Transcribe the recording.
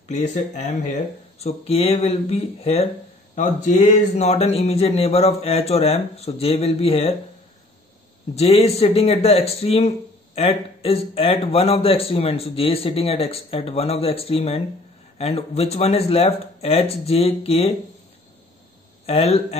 Place M here. So K will be here. Now J is not an immediate neighbor of H or M, so J will be here. J is sitting at the extreme, at one of the extreme end. So J is sitting at one of the extreme end, and which one is left? H, J, K, L,